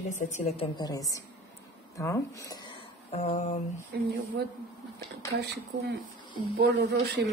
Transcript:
Să ți le temperezi. Da? Eu văd ca și cum bolul roșii.